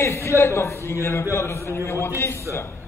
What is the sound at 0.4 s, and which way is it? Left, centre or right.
A man's voice, left.